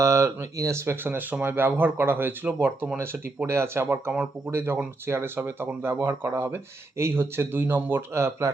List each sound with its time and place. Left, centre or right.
0.0 s speech: right
4.1 s speech: right
4.5 s speech: right